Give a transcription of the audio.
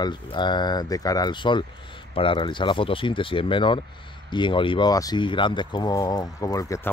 de cara al sol para realizar la fotosíntesis es menor, y en olivos así grandes como el que estamos.